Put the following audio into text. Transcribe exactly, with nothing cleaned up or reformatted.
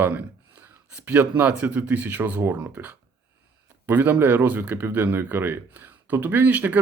З п'ятнадцяти тисяч розгорнутих. Повідомляє розвідка Південної Кореї. Тобто Північна